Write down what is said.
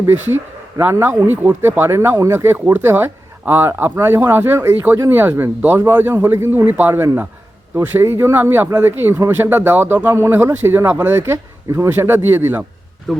বেশি রান্না উনি করতে পারেন না, ওনাকে করতে হয়। আর আপনারা যখন আসবেন এই কজনই আসবেন, 10-12 জন হলে কিন্তু উনি পারবেন না। তো সেই জন্য আমি আপনাদেরকে ইনফরমেশানটা দেওয়ার দরকার মনে হলো, সেই জন্য আপনাদেরকে ইনফরমেশানটা দিয়ে দিলাম। তো।